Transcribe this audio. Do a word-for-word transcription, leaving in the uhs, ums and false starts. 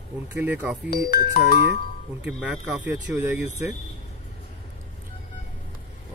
उनके लिए काफ़ी अच्छा है ये, उनकी मैथ काफ़ी अच्छी हो जाएगी इससे।